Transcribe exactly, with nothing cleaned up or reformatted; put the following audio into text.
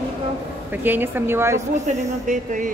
Так я не сомневаюсь. Работали над этой.